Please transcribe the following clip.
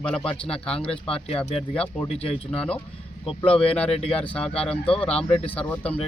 బలపరిచిన కాంగ్రెస్ పార్టీ అభ్యర్థిగా పోటీ చేయుచున్నాను. కొప్పుల వేనారెడ్డి గారి సహకారంతో రామరెడ్డి సర్వోత్తం రెడ్డి.